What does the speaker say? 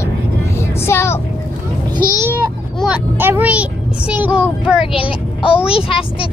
So every single Bergen always has to